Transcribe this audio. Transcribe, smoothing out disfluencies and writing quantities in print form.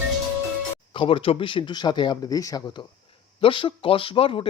খবর 24 ইন্টুর সাথে আপনাদের স্বাগত। দর্শক, কসবার হোটেল।